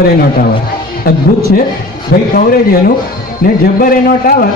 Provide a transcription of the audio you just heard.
એનો ટાવર અદ્ભુત છે ભાઈ, કવરેજ એનું ને જબ્બર એનો ટાવર.